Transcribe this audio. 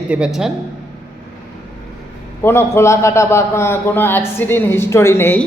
দেখতে পাচ্ছেন, কোনো খোলা কাটা বা কোনো অ্যাক্সিডেন্ট হিস্টোরি নেই।